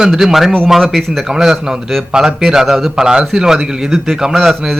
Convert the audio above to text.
வந்துட்டு மறைமுகமாக பேசி இந்த கமலஹாசனை வந்துட்டு பல பேர், அதாவது பல அரசியல்வாதிகள் எதிர்த்து கமலஹாசனை.